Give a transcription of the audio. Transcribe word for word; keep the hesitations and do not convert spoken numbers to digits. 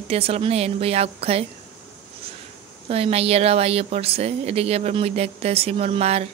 আসলাম না, এন বই আগ খায়। তো এই মাইয়ারাও আইয়ে পড়ছে। এদিকে আবার মুই দেখতেছি মোর মার।